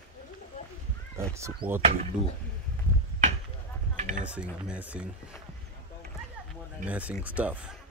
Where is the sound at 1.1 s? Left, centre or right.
Centre.